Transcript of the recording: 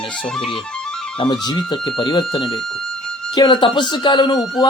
ಸಹೋದರಿಯೇ, ನಮ್ಮ ಜೀವಿತಕ್ಕೆ ಪರಿವರ್ತನೆ ಬೇಕು. ಕೇವಲ ತಪಸ್ಸು ಕಾಲವನ್ನು ಉಪವಾಸ.